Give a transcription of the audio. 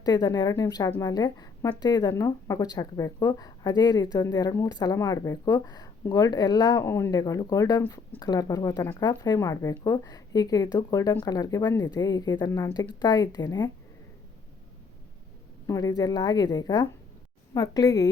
ಮತ್ತು ಇದನ್ನು 2 ನಿಮಿಷ ಆದಮೇಲೆ ಮತ್ತೆ ಇದನ್ನು ಮಗುಚಿ ಹಾಕಬೇಕು. ಅದೇ ರೀತಿ ಒಂದು 2-3 ಸಲ ಮಾಡಬೇಕು. ಎಲ್ಲ ಉಂಡೆಗಳು ಗೋಲ್ಡನ್ ಕಲರ್ ಬರುವ ತನಕ ಫ್ರೈ ಮಾಡಬೇಕು. ಈಗ ಇದು ಗೋಲ್ಡನ್ ಕಲರ್ಗೆ ಬಂದಿದೆ. ಈಗ ಇದನ್ನು ನಾನು ತೆಗಿತಾ ಇದ್ದೇನೆ. ನೋಡಿ, ಇದೆಲ್ಲ ಆಗಿದೆ. ಈಗ ಮಕ್ಕಳಿಗೆ.